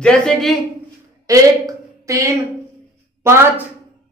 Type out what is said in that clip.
जैसे कि 1, 3, 5।